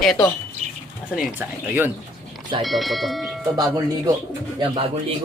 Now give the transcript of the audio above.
Ito. Asan na yun? Isa, ito yun. Isa, ito. Ito, bagong ligo. Yan, bagong ligo.